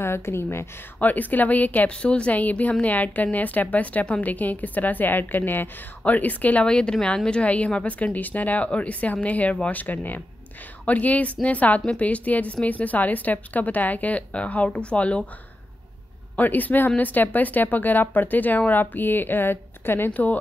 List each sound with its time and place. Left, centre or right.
0.0 s a woman's voice: left
0.9 s a woman's voice: left
6.6 s a woman's voice: centre
16.3 s speech: left
20.1 s a woman's voice: left